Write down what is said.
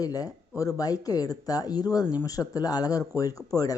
ஒரு பைக்கை எடுத்தால் 20 நிமிஷத்தில் அழகர் கோயிலுக்கு போயிடலாம்.